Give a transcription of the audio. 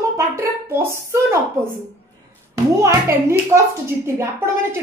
ମୋ ପାଟିରେ ପଶୁ ନ ପଶୁ, ମୁଁ ଆଟ୍ ଏନି କଷ୍ଟ ଜିତିବି। ଆପଣମାନେ।